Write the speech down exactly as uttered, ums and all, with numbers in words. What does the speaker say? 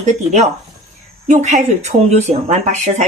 一个底料，用开水冲就行。完把食材。